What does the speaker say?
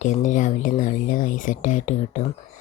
പിറ്റേന്ന് രാവിലെ നല്ല കൈ സെറ്റായിട്ട് കിട്ടും.